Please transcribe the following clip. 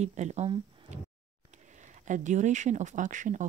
الأم. The duration of action of.